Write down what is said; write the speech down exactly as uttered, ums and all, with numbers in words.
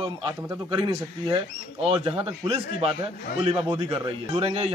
आत्महत्या तो कर ही नहीं सकती है। और जहां तक पुलिस की बात है, वो लिपापोती कर रही है। जुड़ेंगे।